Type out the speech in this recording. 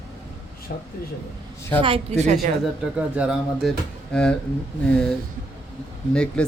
37,000। 37,000 টাকা। যারা আমাদের নেকলেস।